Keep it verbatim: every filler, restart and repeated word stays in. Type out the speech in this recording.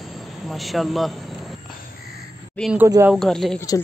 माशाल्लाह। अभी इनको जो है वो घर लेके चलते।